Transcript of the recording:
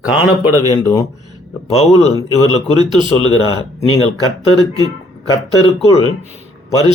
காணப்பட வேண்டும். பவுல் இவர்களை குறித்து சொல்லுகிறார், நீங்கள் கர்த்தருக்குள்.